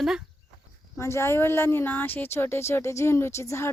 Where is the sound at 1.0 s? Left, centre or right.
Left.